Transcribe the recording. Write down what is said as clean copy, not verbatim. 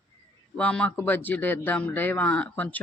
వామాకు బజ్జీలు వేద్దాంలే కొంచెం.